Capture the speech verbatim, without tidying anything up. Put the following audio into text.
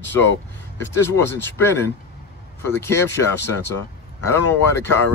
So if this wasn't spinning for the camshaft sensor, I don't know why the car